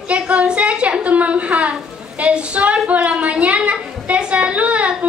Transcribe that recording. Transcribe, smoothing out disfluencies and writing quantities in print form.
Que cosechan tu manjar. El sol por la mañana te saluda con